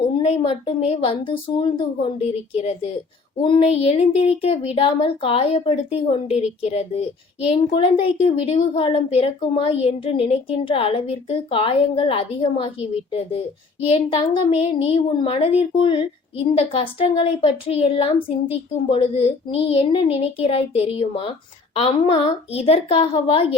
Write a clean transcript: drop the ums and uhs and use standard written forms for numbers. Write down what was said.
உன்னை மட்டுமே வந்து சூழ்ந்து கொண்டிருக்கிறது. உன்னை எழுந்திருக்க விடாமல் காயப்படுத்தி கொண்டிருக்கிறது. என் குழந்தைக்கு விடிவு காலம் பிறக்குமா என்று நினைக்கின்ற அளவிற்கு காயங்கள் அதிகமாகிவிட்டது. என் தங்கமே, நீ உன் மனதிற்குள் இந்த கஷ்டங்களை பற்றி எல்லாம் சிந்திக்கும் பொழுது நீ என்ன நினைக்கிறாய் தெரியுமா? அம்மா இதற்காகவா?